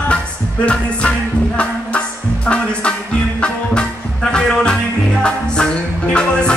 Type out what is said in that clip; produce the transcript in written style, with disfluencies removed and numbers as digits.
Verdades y mentiras, amores que un tiempo trajeron alegrías y luego.